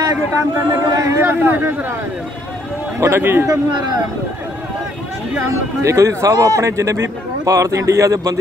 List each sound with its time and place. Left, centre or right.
0.0 s a man's voice: right
1.2 s speech: right
3.0 s speech: right
3.4 s speech: right
5.8 s a man's voice: right